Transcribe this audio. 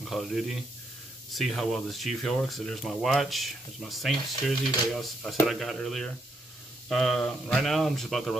Call of Duty. See how well this Gfuel works. So there's my watch. There's my Saints jersey that I said I got earlier. Right now, I'm just about to